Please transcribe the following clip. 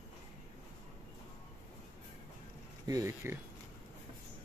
ये देखिए।